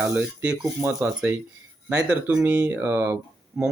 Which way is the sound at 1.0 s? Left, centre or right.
Right.